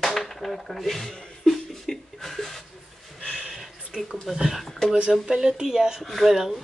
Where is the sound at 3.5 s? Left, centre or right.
Centre.